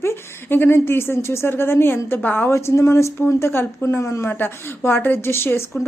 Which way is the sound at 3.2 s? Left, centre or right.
Left.